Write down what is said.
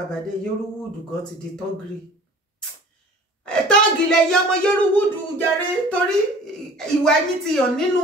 Àbàdé Yorùwùdù kan ti di thuggery. Thug lẹ́yìn ọmọ Yorùwùdù jàre, torí ìwà yín ti hàn nínú.